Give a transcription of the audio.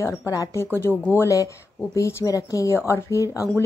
और पराठे को जो घोल है वो बीच में रखेंगे और फिर अंगुली।